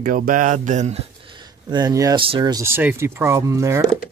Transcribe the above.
Go bad, then yes, there is a safety problem there.